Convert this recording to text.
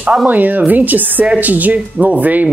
Amanhã, 27 de novembro,